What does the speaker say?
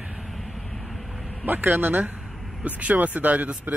Bacana, né? Por isso que chama a cidade dos